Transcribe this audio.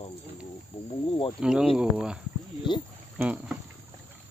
Bumbung gua. Bumbung gua. Iya.